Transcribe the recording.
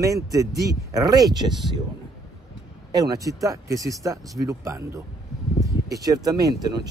Di recessione. È una città che si sta sviluppando e certamente non